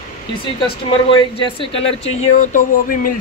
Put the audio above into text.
किसी कस्टमर को एक जैसे कलर चाहिए हो तो वो भी मिल।